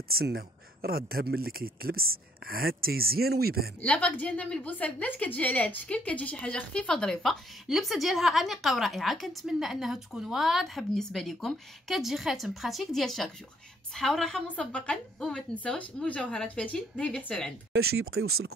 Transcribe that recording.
تسناو، راه الذهب ملي كيتلبس عاد تيزيان ويبان. La bague ديالنا ملبوسه البنات كتجي على هذا الشكل، كتجي شي حاجة خفيفة ظريفة، اللبسه ديالها انيقه ورائعة. كنتمنى انها تكون واضحة بالنسبة لكم. كتجي خاتم pratique ديال chaque jour. بصحة وراحة مسبقا، وما تنساوش مجوهرات فاتين دايما حتى لعندك باش يبقى يوصلكم.